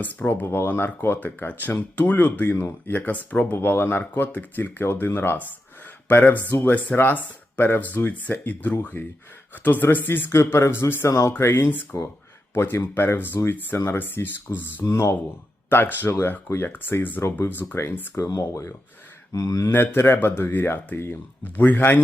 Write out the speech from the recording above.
Спробувала наркотика, чим ту людину, яка спробувала наркотик тільки один раз. Перевзулась раз, перевзується і другий. Хто з російської перевзувся на українську, потім перевзується на російську знову. Так же легко, як це і зробив з українською мовою. Не треба довіряти їм. Виганяйте.